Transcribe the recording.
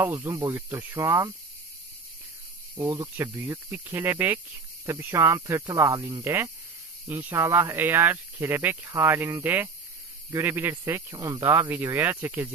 Uzun boyutta şu an. Oldukça büyük bir kelebek. Tabi şu an tırtıl halinde. İnşallah eğer kelebek halinde görebilirsek onu da videoya çekeceğim.